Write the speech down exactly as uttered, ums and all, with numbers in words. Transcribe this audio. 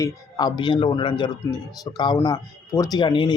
ఆ బియ్యంలో ఉండడం జరుగుతుంది. సో కావున పూర్తిగా నేను.